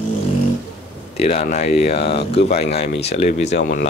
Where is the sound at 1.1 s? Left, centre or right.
Left.